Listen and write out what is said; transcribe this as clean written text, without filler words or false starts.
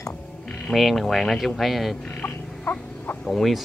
Men đàng hoàng đó chứ không phải còn nguyên.